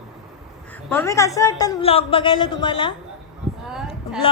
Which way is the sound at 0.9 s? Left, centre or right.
Centre.